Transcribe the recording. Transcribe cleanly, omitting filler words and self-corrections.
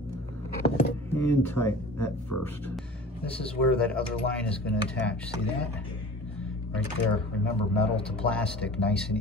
And tight at first. This is where that other line is going to attach. See that? Right there. Remember, metal to plastic, nice and